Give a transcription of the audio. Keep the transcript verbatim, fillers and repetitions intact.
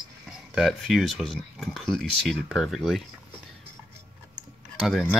That fuse wasn't completely seated perfectly. Other than that,